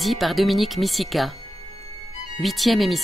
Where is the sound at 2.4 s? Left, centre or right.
Centre.